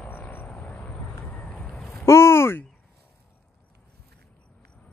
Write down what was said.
Uy!